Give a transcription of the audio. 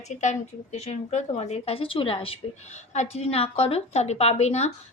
তার নোটিফিকেশানগুলো তোমাদের কাছে চলে আসবে। আর যদি না করো তাহলে পাবে না।